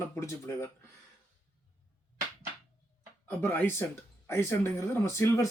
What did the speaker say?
பிடிச்ச ஃப்ளேவர். அப்புறம் ஐசன்ட். ஐசன்ட்டுங்கிறது நம்ம சில்வர்.